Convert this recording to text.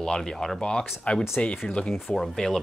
A lot of the OtterBox. I would say if you're looking for availability,